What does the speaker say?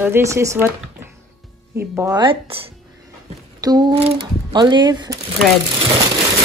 So this is what we bought. 2 olive bread.